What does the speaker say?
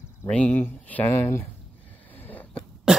Rain, shine.